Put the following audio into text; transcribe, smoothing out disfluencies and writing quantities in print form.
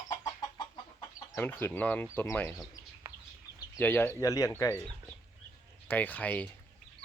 ให้มันขึ้นนอนต้นไม้ครับ อย่าเลี้ยงใกล้ไก่ไข่